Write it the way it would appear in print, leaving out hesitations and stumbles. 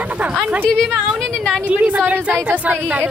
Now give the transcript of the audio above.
अनि टिभीमा आउने नि नानी पनि सरोज दाई जस्तै।